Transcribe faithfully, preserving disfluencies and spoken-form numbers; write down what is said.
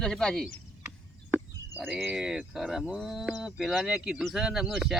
જશે પાછી. અરે ખર, હું પેલાને કીધું છે ને હું.